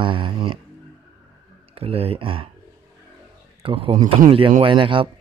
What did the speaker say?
เงี้ย ก็เลย ก็คงต้องเลี้ยงไว้นะครับ